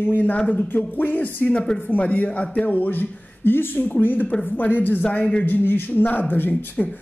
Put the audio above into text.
E nada do que eu conheci na perfumaria até hoje, isso incluindo perfumaria designer de nicho, nada, gente.